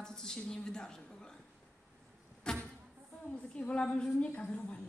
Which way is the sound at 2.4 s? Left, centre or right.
Centre.